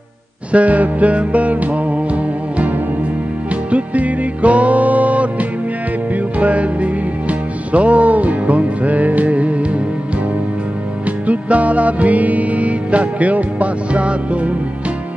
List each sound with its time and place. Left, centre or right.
0.5 s music: right
3.7 s music: right
11.2 s music: right